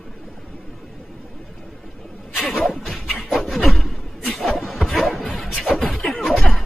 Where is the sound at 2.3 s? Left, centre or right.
Centre.